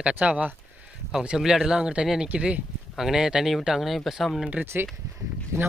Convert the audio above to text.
கச்சாவா அவங்க செம்பிளாடுலாம் அங்கே தனியாக நிற்கிது. அங்கனே தண்ணி விட்டு அங்கனே பேசாமல் நின்றுச்சு.